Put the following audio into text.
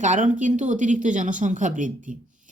কারণ কিন্তু অতিরিক্ত জনসংখ্যা বৃদ্ধি।